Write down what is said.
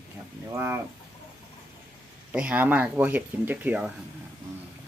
ครับแต่ว่า ไปหามาก็บ่เฮ็ดกินจักเทื่อครับ